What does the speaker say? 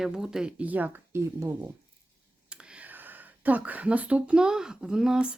Бути, як і було. Так, наступна в нас.